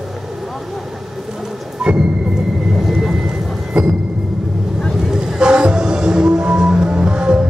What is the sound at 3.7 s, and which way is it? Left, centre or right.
Music, centre.